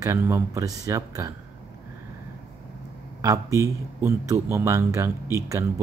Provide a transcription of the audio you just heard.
Akan mempersiapkan api untuk memanggang ikan.